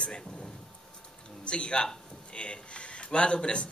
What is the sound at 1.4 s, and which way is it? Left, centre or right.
A man's voice, left.